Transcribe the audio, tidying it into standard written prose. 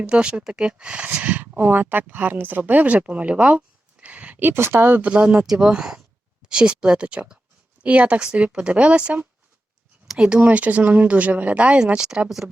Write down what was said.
Дошок таких. О, так гарно зробив, вже помалював. І поставив на тіво 6 плиточок. І я так собі подивилася і думаю, що воно не дуже виглядає, значить, треба зробити.